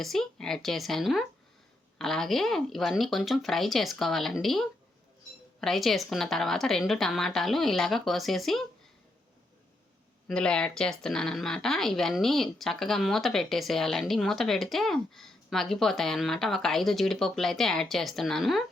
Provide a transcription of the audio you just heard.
Add చేశాను. అలాగే ఇవన్నీ కొంచెం ఫ్రై చేసుకోవాలండి. ఫ్రై చేసుకున్న తర్వాత 2 టమాటాలు ఇలాగ కోసేసి ఇందులో యాడ్ చేస్తున్నాను అనమాట. ఇవన్నీ చక్కగా మూత పెట్టేసేయాలండి. మూత పెడితే మగ్గిపోతాయి అన్నమాట. ఒక 5 జీడిపప్పులు అయితే యాడ్ చేస్తున్నాను.